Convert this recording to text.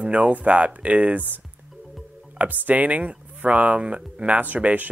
NoFap is abstaining from masturbation.